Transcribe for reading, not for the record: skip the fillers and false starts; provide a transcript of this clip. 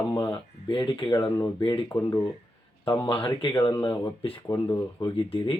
ತಮ್ಮ ಬೇಡಿಕೆಗಳನ್ನು ಬೇಡಿಕೊಂಡು ತಮ್ಮ ಹರಕೆಗಳನ್ನು ಒಪ್ಪಿಸಿಕೊಂಡು ಹೋಗಿದ್ದೀರಿ.